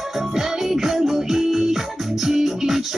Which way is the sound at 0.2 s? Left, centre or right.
Centre.